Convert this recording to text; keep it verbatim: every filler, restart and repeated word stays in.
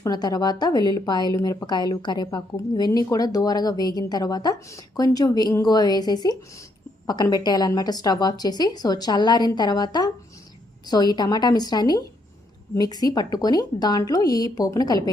తర్వాత వెల్లుల్లిపాయలు, మిరపకాయలు, కరివేపాకు ఇవన్నీ కూడా దోరగా వేగిన తర్వాత కొంచెం ఇంగువ వేసేసి పక్కన పెట్టేయాలన్నమాట, స్టవ్ ఆఫ్ చేసి. సో చల్లారిన తర్వాత సో ఈ టమాటా మిశ్రాన్ని మిక్సీ పట్టుకొని దాంట్లో ఈ పోపును కలిపే.